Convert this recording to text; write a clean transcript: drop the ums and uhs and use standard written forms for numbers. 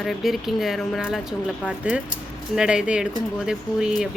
எப்படி இருக்கீங்க? ரொம்ப நாளாச்சு உங்களை பார்த்து. என்னடா இது எடுக்கும் போதே பூரி.